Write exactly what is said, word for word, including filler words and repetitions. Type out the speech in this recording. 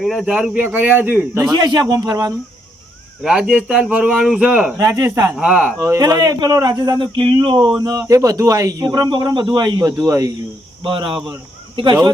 ત્રણ હજાર રૂપિયા કર્યા છે. નથી હશે ગોમ ફરવાનું? રાજસ્થાન ફરવાનું છે. રાજસ્થાન? હા. પેલો એ પેલો રાજસ્થાનનો કિલ્લો ને એ બધું આવી ગયું. પ્રોગ્રામ પ્રોગ્રામ બધું આવી ગયું. બધું આવી ગયું. બરાબર. તે કશો.